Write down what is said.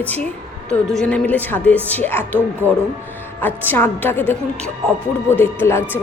তো দুজনে মিলে ছাদে এসেছি, এত গরম। আর চাঁদটাকে দেখুন কি অপূর্ব দেখতে লাগছে।